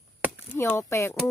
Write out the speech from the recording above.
เหี่ยวแปลกหมู่